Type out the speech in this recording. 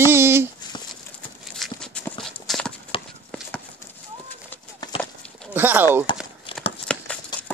Wow.